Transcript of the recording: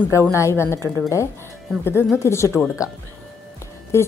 Brown ആയി വന്നിട്ടുണ്ട്. ഇവിടെ നമുക്കിത് ഒന്ന് തിരിച്ചിട്ട് കൊടുക്കാം.